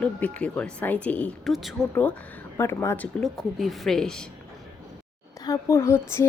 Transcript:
বিক্রি করে। সাইজে একটু ছোট, বাট মাছগুলো খুবই ফ্রেশ। তারপর হচ্ছে।